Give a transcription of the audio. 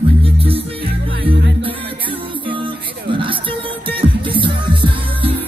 When you kiss me, I know you don't get it too far, but I still want that.